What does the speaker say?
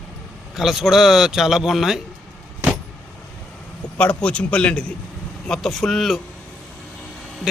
Colours కూడా చాలా బాగున్నాయి. ఉప్పాడ పోచంపల్లి అండి ఇది. మొత్తం ఫుల్.